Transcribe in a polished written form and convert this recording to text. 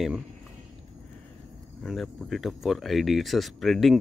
And I put it up for ID. It's a spreading